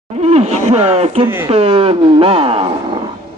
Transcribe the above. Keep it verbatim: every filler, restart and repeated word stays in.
কিন্তু না।